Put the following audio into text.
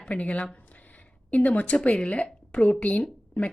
பண்ணிக்கலாம். இந்த மொச்சப்பயிரில் புரோட்டீன்,